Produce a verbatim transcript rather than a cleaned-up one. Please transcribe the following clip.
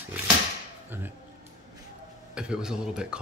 And it, if it was a little bit